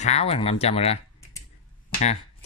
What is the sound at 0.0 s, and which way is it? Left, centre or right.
Speech, centre.